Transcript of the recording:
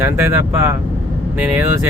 అంతే తప్ప నేను ఏదో.